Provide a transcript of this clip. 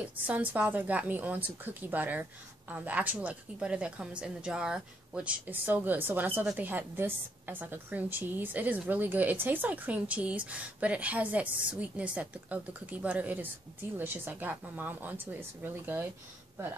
Son's father got me onto cookie butter, the actual like cookie butter that comes in the jar, which is so good. So when I saw that they had this as like a cream cheese, it is really good. It tastes like cream cheese, but it has that sweetness of the cookie butter. It is delicious. I got my mom onto it. It's really good. But